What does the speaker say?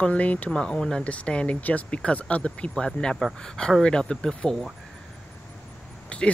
Going to lean to my own understanding just because other people have never heard of it before.